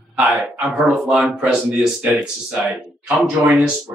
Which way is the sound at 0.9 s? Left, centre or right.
Centre.